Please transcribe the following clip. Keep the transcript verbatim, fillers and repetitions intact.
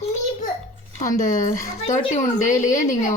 அந்த thirty one டேலேயே நீங்கள்.